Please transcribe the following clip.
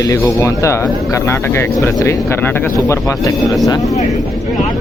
ಇಲ್ಲಿಗೆ ಹೋಗುವಂಥ ಕರ್ನಾಟಕ ಎಕ್ಸ್ಪ್ರೆಸ್ ರೀ, ಕರ್ನಾಟಕ super fast express.